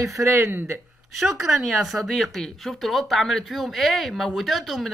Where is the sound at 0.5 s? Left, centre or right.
Right.